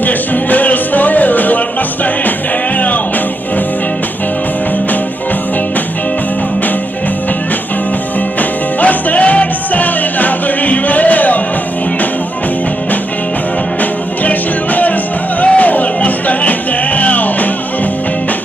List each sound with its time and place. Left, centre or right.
0.0 s music: left
8.4 s music: left
14.2 s music: left